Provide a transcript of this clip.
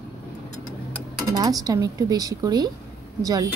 Last আমি একটু বেশি করেই জল।